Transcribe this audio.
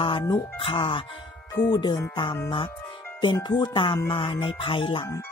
นุคา ผู้เดินตามมรรค เป็นผู้ตามมาในภายหลัง